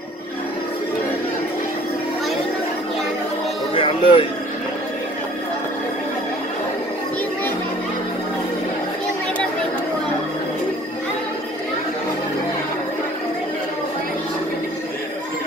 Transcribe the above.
Okay, I love you. See you later. See you later, big boy.